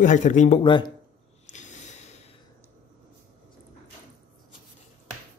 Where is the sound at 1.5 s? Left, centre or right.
Left.